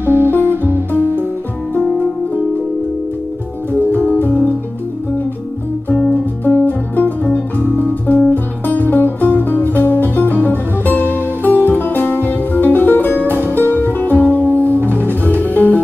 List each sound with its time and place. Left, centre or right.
0.0 s music: right
3.9 s music: left
6.4 s music: left